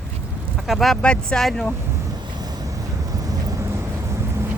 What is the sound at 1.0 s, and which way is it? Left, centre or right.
Speech, centre.